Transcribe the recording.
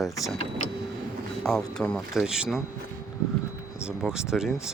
Автоматично з обох сторін.